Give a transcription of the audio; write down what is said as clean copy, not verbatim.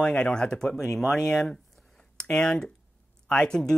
I don't have to put any money in, and I can do